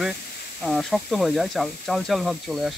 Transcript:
শক্ত হয়ে যায়, চাল চাল চাল ভাব চলে আসে।